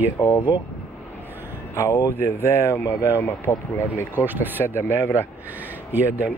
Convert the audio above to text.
Je ovo, a ovde veoma, veoma popularno i košta 7 evra jedan.